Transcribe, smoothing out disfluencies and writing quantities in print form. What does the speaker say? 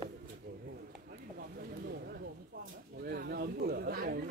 Nó ấm lửa.